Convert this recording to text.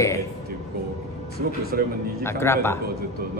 っていう、こうすごくそれも2時間ぐらいでこうずっと。